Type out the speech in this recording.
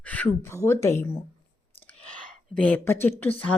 శుభోదయము. వేప చెట్టు.